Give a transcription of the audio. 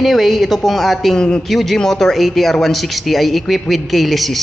Anyway, ito pong ating QJ Motor ATR 160 ay equipped with keyless system.